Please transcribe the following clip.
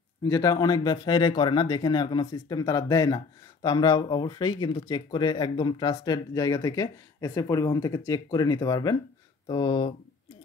যেটা অনেক ব্যবসায়ীরাই করে না, দেখে নেওয়ার কোনো সিস্টেম তারা দেয় না। তো আমরা অবশ্যই কিন্তু চেক করে একদম ট্রাস্টেড জায়গা থেকে এসে পরিবহন থেকে চেক করে নিতে পারবেন। তো।